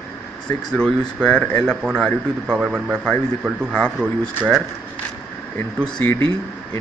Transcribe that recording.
6 rho u square L upon RU to the power 1 by 5 is equal to half rho u square into CD.